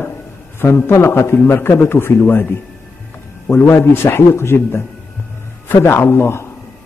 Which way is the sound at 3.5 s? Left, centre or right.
Left.